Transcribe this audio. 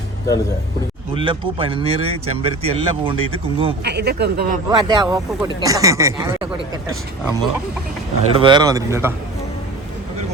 ഇതാണ് ചായ. മുല്ലപ്പൂ, പനിനീര്, ചെമ്പരത്തി എല്ലാം പൂവുണ്ട്. ഇത് കുങ്കുമപ്പൂ. ഇത് കുങ്കുമപ്പൂ. അത് ഓക്ക് കുടിക്കട്ടെ, അവിടെ കുടിക്കട്ടെ. അമ്മ ഇവിടെ വേറെ വന്നിട്ടുണ്ട് കേട്ടാ.